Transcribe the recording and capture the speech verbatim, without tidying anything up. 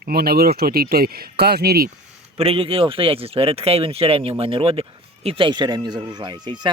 Можна вирощувати і той кожен рік. При яких обстоятельствах Red Haven все время в мене родить, і цей все время загружається. І це.